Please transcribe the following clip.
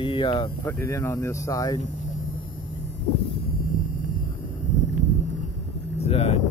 Putting it in on this side. It's